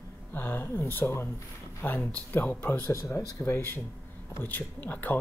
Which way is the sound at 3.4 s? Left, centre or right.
Left.